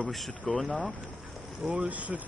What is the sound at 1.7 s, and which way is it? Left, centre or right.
Speech, right.